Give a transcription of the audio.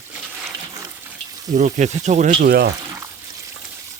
이렇게 세척을 해줘야.